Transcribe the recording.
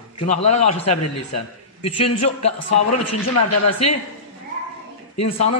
Günahlara qarşı səbr eləyirsən. Üçüncü, sabrın üçüncü mərtəbəsi insanın.